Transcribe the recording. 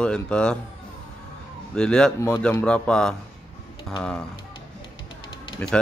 Enter. Dilihat mau jam berapa. Nah, misalnya.